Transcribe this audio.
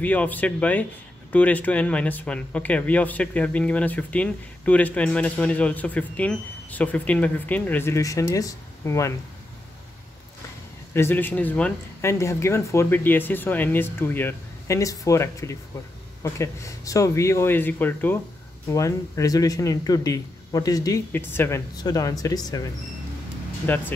V offset by 2 raised to n minus 1. Okay, V offset we have been given as 15, 2 raised to n minus 1 is also 15, so 15 by 15, resolution is 1. Resolution is 1, and they have given 4-bit DAC, so n is 2 here, n is 4 actually, 4. Okay, so VO is equal to 1 resolution into D. What is D? It's 7, so the answer is 7. That's it.